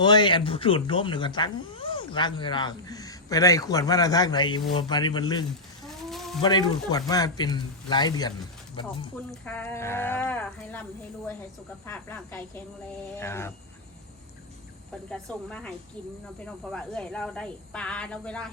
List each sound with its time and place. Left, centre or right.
0.0 s speech: centre
6.1 s a sound: centre
6.4 s speech: centre
9.3 s speech: centre
11.9 s speech: centre
15.1 s speech: centre